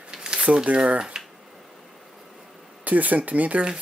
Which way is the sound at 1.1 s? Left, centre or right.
Right.